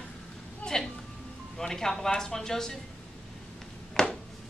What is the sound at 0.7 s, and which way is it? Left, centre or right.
Music, centre.